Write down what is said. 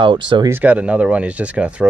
So he's got another one he's just going to throw.